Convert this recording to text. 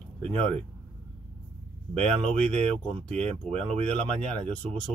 Señores, vean los videos con tiempo, vean los videos de la mañana. Yo subo esos